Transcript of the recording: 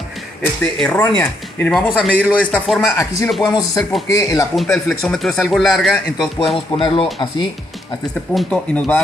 Errónea. Miren, vamos a medirlo de esta forma. Aquí sí lo podemos hacer porque la punta del flexómetro es algo larga, entonces podemos ponerlo así hasta este punto y nos va a dar